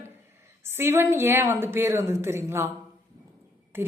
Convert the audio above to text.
சிவன் ஏன் வந்து பேர் வந்தது தெரியுங்களா?